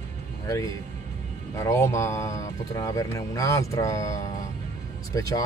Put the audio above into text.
Magari la Roma potrà averne un'altra speciale.